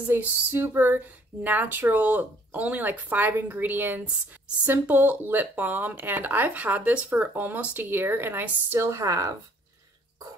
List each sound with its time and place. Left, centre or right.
0.0 s speech: right